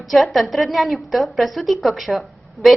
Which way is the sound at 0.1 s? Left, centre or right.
Centre.